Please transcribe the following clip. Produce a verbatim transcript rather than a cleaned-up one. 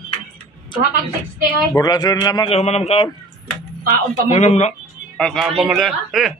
Kuha kag sixty oy. Burlason naman kay humanam kaon. Kaon pa mo. Manam na. Ah, kaon pa man eh.